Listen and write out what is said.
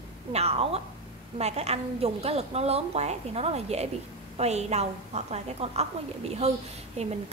Nhỏ mà các anh dùng cái lực nó lớn quá thì nó rất là dễ bị tòe đầu hoặc là cái con ốc nó dễ bị hư. Thì mình.